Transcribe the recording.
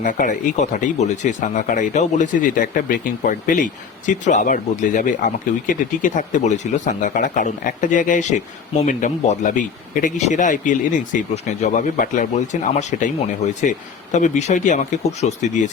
সাঙ্গাকারা এই কথাটাই বলেছে। সাঙ্গাকারা এটাও বলেছে যে এটা একটা ব্রেকিং পয়েন্ট পেলেই চিত্র আবার বদলে যাবে। আমাকে উইকেটে টিকে থাকতে বলেছিল সাঙ্গাকারা, কারণ একটা জায়গায় এসে মোমেন্টাম বদলাবেই। এটা কি সেরা আইপিএল ইনিংস? এই প্রশ্নের জবাবে বাটলার বলেছেন, আমার সেটাই মনে হয়েছে, তবে বিষয়টি আমাকে খুব স্বস্তি দিয়েছে।